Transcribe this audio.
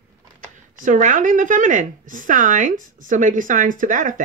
Surrounding the feminine, signs, so maybe signs to that effect.